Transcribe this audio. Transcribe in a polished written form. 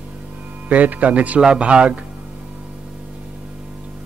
पेट का निचला भाग।